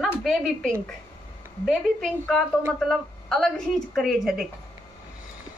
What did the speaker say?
ना baby pink, baby pink का तो मतलब अलग ही क्रेज है। देखो।